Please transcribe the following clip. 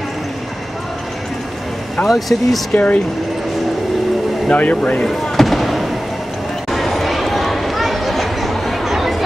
Alex, are these scary? No, you're brave.